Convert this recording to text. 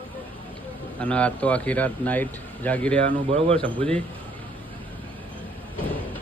અને આજ તો આખી રાત નાઇટ જાગી રહેવાનું, બરોબર શંભુજી?